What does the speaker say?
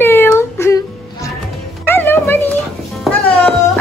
Hello, Money. Hello.